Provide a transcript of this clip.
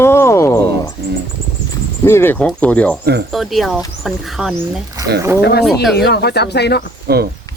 มีเลขหกตัวเดียว ตัวเดียวคอนๆเลย เออ โอ้ แต่ว่าสี่นี่เนาะเขาจับใส่เนาะ เออ